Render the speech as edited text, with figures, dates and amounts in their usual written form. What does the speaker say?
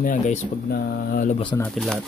Mamaya guys, pag nalabas na natin lahat.